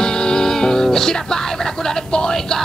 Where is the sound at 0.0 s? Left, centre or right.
Centre.